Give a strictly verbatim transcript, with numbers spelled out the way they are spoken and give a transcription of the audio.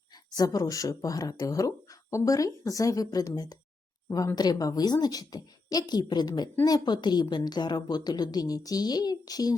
Запрошую пограти в гру «Обери зайвий предмет». Вам треба визначити, який предмет не потрібен для роботи людині тієї чи іншої.